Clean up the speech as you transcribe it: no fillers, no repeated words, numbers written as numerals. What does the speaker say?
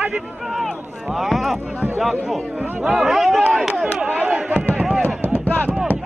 Jako!